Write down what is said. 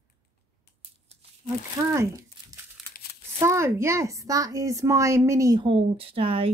Okay, so yes, that is my mini haul today.